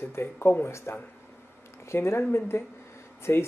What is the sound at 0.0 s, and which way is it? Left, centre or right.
Speech, left.